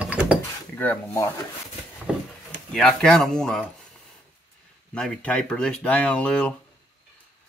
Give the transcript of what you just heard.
Let me grab my marker. Yeah, I kind of want to maybe taper this down a little.